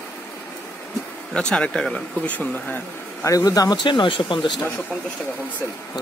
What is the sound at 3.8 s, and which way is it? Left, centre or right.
Speech, left.